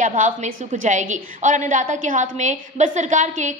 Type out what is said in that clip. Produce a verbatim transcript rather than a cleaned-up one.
अभाव में सूख जाएगी और अन्नदाता के हाथ में बस सरकार के।